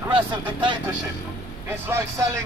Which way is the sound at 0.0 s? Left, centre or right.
Centre.